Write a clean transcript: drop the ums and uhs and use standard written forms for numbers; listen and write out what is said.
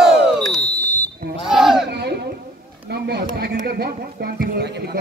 Number second 24.